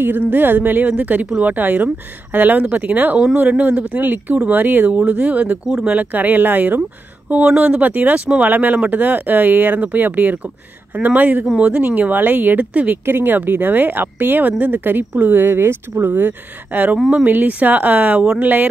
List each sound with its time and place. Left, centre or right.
0.0 s speech: right
3.9 s speech: right
6.1 s speech: right
7.4 s speech: right
13.0 s speech: right
16.2 s speech: right